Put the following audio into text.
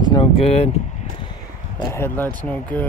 No good. That headlight's no good.